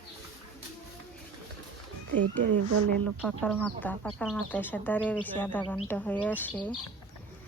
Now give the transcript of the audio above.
তো এইটারই বলে এলো পাকার মাথা। পাকার মাথা এসে দাঁড়িয়ে রয়েছে, আধা ঘন্টা হয়ে আসে।